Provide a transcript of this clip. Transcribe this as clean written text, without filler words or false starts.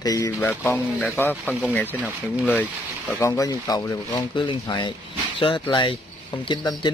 Thì bà con đã có phân công nghệ sinh học thì cũng lười, bà con có nhu cầu thì bà con cứ liên hệ số hotline 0989.